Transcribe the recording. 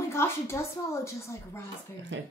Oh my gosh, it does smell just like raspberry.